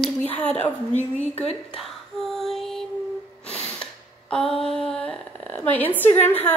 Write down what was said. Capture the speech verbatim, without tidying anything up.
We had a really good time. Uh, my Instagram has